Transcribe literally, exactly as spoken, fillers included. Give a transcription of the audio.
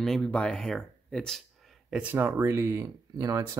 Maybe by a hair. It's, it's not really, you know, it's